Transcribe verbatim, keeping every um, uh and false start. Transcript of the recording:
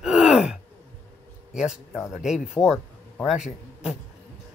Yes, uh, the day before, or actually,